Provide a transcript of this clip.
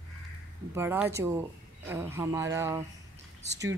बड़ा जो हमारा स्टूडियो।